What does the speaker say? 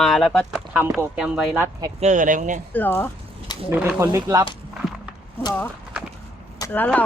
มาแล้วก็ทำโปรแกรมไวรัสแฮกเกอร์อะไรพวกเนี้ย เหรอ ดูเป็นคนลึกลับ เหรอ แล้วเรา